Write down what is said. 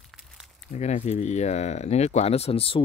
Cái này thì bị những cái quả nó sần sùi.